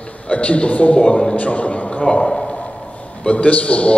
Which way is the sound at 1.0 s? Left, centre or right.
Left.